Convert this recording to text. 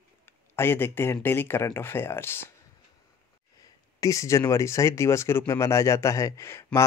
आइए देखते हैं daily current affairs. 30 जनवरी शहीद दिवस के रूप में मनाया जाता है।